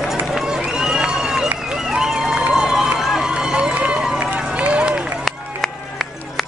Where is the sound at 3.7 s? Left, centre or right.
Right.